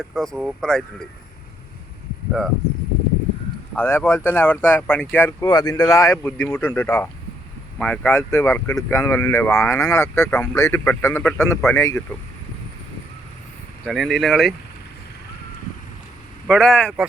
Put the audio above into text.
ഒക്കെ സൂപ്പറായിട്ടുണ്ട് കേട്ടോ. അതേപോലെ തന്നെ അവിടുത്തെ പണിക്കാർക്കും അതിന്റെതായ ബുദ്ധിമുട്ടുണ്ട് കേട്ടോ. മഴക്കാലത്ത് വർക്ക് എടുക്കാന്ന് പറഞ്ഞില്ലേ, വാഹനങ്ങളൊക്കെ കംപ്ലീറ്റ് പെട്ടെന്ന് പെട്ടെന്ന് പണിയായി കിട്ടും. ചളിയുണ്ടില്ല ഇവിടെ.